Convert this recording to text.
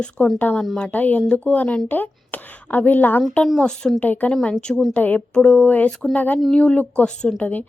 కొంటాం అనమాట. ఎందుకు అని అంటే అవి లాంగ్ టర్మ్ వస్తుంటాయి కానీ మంచిగా ఉంటాయి. ఎప్పుడు వేసుకున్నా కానీ న్యూ లుక్ వస్తుంటుంది.